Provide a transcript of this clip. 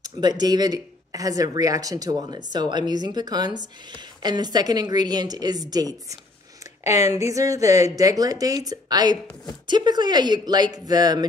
But David has a reaction to walnuts, so I'm using pecans. And the second ingredient is dates. And these are the Deglet dates. I like the